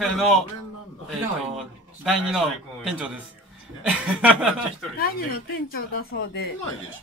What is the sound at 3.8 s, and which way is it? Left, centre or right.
Speech, centre.